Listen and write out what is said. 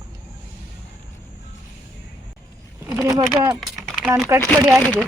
ಇದ್ರ ಇವಾಗ ನಾನು ಕಟ್ ಮಾಡಿ ಆಗಿದೆ.